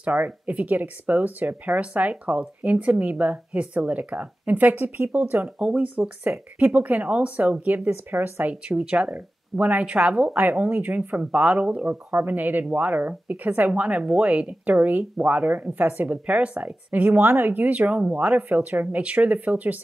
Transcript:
Start if you get exposed to a parasite called Entamoeba histolytica. Infected people don't always look sick. People can also give this parasite to each other. When I travel, I only drink from bottled or carbonated water because I want to avoid dirty water infested with parasites. If you want to use your own water filter, make sure the filter